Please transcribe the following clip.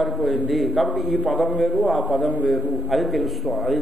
మారిపోయింది. కాబట్టి ఈ పదం వేరు, ఆ పదం వేరు, అది తెలుస్తుంది. అది.